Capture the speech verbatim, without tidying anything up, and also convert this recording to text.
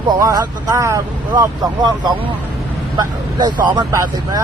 บอกว่าถ้ารอบสองรอบสอง ได้สองมันแปดสิบนะ。